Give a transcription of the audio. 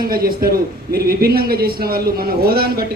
చేస్తారు. మీరు విభిన్నంగా చేసిన వాళ్ళు మన హోదాని బట్టి.